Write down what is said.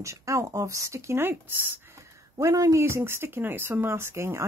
Out of sticky notes. When I'm using sticky notes for masking, I